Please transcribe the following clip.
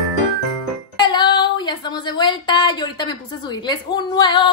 Hello, ya estamos de vuelta. Yo ahorita me puse a subirles un nuevo